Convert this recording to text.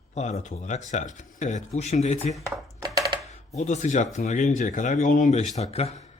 Baharat olarak serpin. Evet, bu şimdi eti oda sıcaklığına gelinceye kadar bir 10-15 dakika.